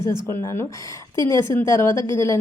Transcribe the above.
తినేసుకున్నాను. తినేసిన తర్వాత గిన్నెలు.